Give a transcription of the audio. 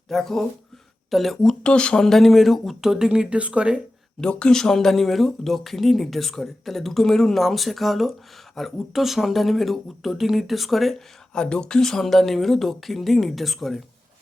দেখো, তাহলে উত্তর সন্ধানী মেরু উত্তর দিক নির্দেশ করে, দক্ষিণ সন্ধানী মেরু দক্ষিণ দিক নির্দেশ করে। তাহলে দুটো মেরুর নাম শেখা হলো। আর উত্তর সন্ধানী মেরু উত্তর দিক নির্দেশ করে আর দক্ষিণ সন্ধানী মেরু দক্ষিণ দিক নির্দেশ করে।